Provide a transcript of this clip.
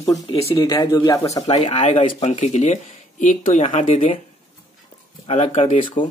Input AC lead है, जो भी आपका सप्लाई आएगा इस पंखे के लिए, एक तो यहाँ दे दें, अलग कर दे इसको।